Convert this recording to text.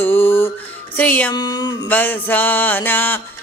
శ్రియం వసాన.